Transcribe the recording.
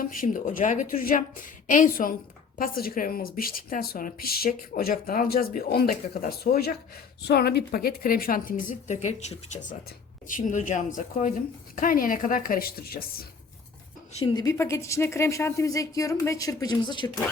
Şimdi ocağa götüreceğim. En son pastacı kremamız piştikten sonra pişecek. Ocaktan alacağız. Bir 10 dakika kadar soğuyacak. Sonra bir paket krem şantimizi dökerek çırpacağız zaten. Şimdi ocağımıza koydum. Kaynayana kadar karıştıracağız. Şimdi bir paket içine krem şantimizi ekliyorum ve çırpıcımızı çırpıyoruz.